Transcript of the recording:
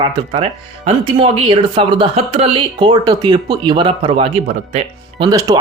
ಹೋರಾಡ್ತಿರ್ತಾರೆ. ಅಂತಿಮವಾಗಿ 2010ರಲ್ಲಿ ಕೋರ್ಟ್ ತೀರ್ಪು ಇವರ ಪರವಾಗಿ ಬರುತ್ತೆ. ಒಂದಷ್ಟು.